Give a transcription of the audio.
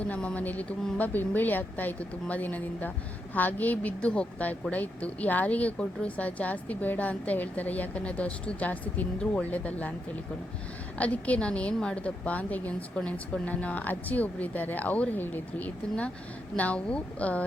ನಮ್ಮ ಮನೇಲಿ ತುಂಬ ಬಿಂಬಿಳಿ ಆಗ್ತಾಯಿತ್ತು ತುಂಬ ದಿನದಿಂದ, ಹಾಗೇ ಬಿದ್ದು ಹೋಗ್ತಾ ಕೂಡ ಇತ್ತು. ಯಾರಿಗೆ ಕೊಟ್ಟರು ಸಹ ಜಾಸ್ತಿ ಬೇಡ ಅಂತ ಹೇಳ್ತಾರೆ, ಯಾಕಂದರೆ ಅದು ಅಷ್ಟು ಜಾಸ್ತಿ ತಿಂದರೂ ಒಳ್ಳೆಯದಲ್ಲ ಅಂತ ಹೇಳಿಕೊಂಡು. ಅದಕ್ಕೆ ನಾನು ಏನು ಮಾಡೋದಪ್ಪ ಅಂತ ಎನ್ಸ್ಕೊಂಡು ಎನ್ಸ್ಕೊಂಡು ನನ್ನ ಅಜ್ಜಿ ಒಬ್ಬರು ಇದ್ದಾರೆ, ಅವ್ರು ಹೇಳಿದರು ಇದನ್ನು ನಾವು.